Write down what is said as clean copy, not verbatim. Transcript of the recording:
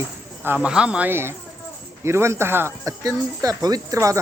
ಆ ಮಹಾಮಾಯೆ ಇರುವಂತಹ ಅತ್ಯಂತ ಪವಿತ್ರವಾದ.